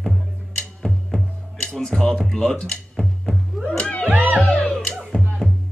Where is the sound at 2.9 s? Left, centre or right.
Centre.